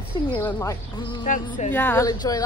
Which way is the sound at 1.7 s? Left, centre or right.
Centre.